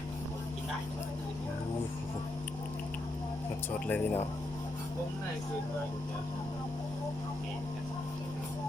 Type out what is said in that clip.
กินได้ โอ้โห สดๆ เลยพี่น้อง